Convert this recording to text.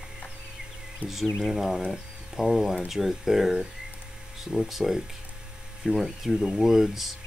Zoom in on it. Power line's right there. So it looks like if you went through the woods